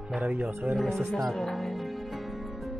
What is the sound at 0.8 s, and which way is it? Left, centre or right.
Speech, centre.